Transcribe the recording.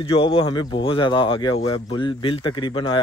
जो वो हमें बहुत ज़्यादा आ गया हुआ है, बिल तकरीबन आया।